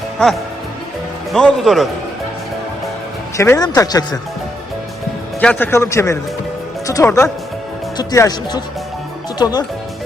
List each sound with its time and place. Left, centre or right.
1.3 s a man's voice: centre
3.3 s speech: centre
5.4 s speech: centre